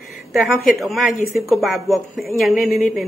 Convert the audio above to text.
แต่เฮาเฮ็ดออกมา 20 กว่าบาท บวกอิหยังแหน่นิดๆ